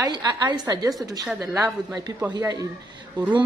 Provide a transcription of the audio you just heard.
I suggested to share the love with my people here in Huruma.